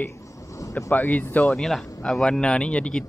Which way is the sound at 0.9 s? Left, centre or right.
Left.